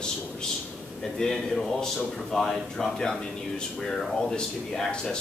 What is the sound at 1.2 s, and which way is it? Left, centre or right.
Speech, centre.